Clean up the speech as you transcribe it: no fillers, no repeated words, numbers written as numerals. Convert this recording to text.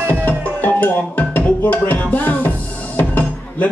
Come on, move around. Bounce.